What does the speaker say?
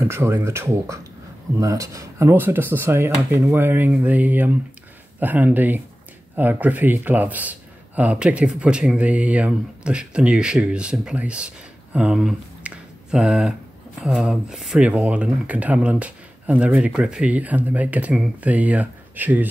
Controlling the torque on that. And also just to say, I've been wearing the handy Grippy gloves, particularly for putting the new shoes in place. They're free of oil and contaminant, and they're really grippy, and they make getting the shoes